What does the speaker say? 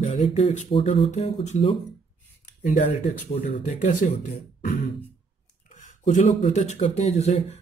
Direct exporter होते हैं, कुछ लोग इनडायरेक्ट एक्सपोर्टर होते हैं। कैसे होते हैं? कुछ लोग प्रत्यक्ष करते हैं, जैसे।